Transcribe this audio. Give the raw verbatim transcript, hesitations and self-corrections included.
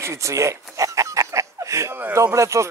Je. Dobre, co.